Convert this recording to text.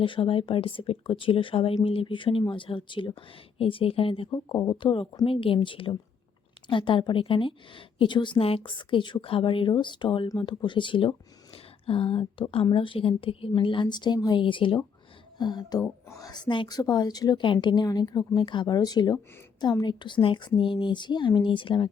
সবাই পার্টিসিপেট করছিল, সবাই মিলে ভীষণই মজা হচ্ছিল। এই যে এখানে দেখো কত রকমের গেম ছিল। আর তারপর এখানে কিছু স্ন্যাক্স, কিছু খাবারেরও স্টল মতো বসেছিল। তো আমরাও সেখান থেকে, মানে লাঞ্চ টাইম হয়ে গেছিলো, তো স্ন্যাক্সও পাওয়া যাচ্ছিলো ক্যান্টিনে, অনেক রকমের খাবারও ছিল। তো আমরা একটু স্ন্যাক্স নিয়ে নিয়েছি। আমি নিয়েছিলাম।